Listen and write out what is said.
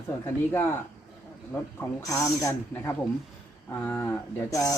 ส่วนคันนี้ก็ รถของลูกค้าเหมือนกันนะครับผม เดี๋ยวจะ